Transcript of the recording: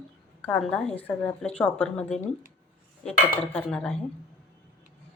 कांदा हे सगळं आपल्या चॉपरमध्ये मी एकत्र करणार आहे.